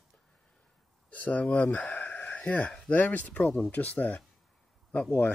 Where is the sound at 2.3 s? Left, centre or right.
Left.